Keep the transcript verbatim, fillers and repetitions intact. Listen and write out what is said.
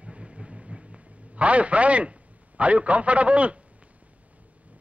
Hi friend, are you comfortable?